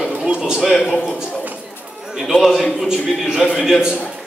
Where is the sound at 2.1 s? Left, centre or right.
Centre.